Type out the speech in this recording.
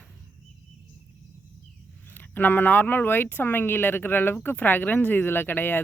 நம்ம normal white சம்மங்கியில் இருக்கிற அளவுக்கு ஃப்ராக்ரன்ஸ் இதில் கிடையாது.